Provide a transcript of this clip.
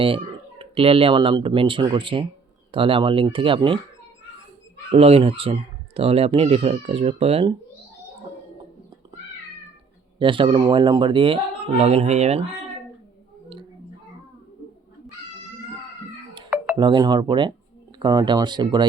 Clearly আমার নামটা mention করছে, তাহলে আমার লিঙ্ক থেকে আপনি লগ ইন হচ্ছেন, তাহলে আপনি রেফারেল ক্যাশব্যাক পাবেন। জাস্ট আপনার মোবাইল নাম্বার দিয়ে লগ ইন হয়ে যাবেন। লগ ইন হওয়ার পরে, কারণ এটা আমার সেভ করা।